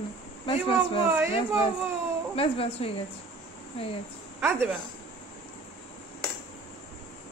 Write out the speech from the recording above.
ব্যাস ব্যাস ব্যাস ব্যাস ব্যাস ব্যাস ব্যাস, হয়ে গেছে, হয়ে গেছে। আর দেবে না।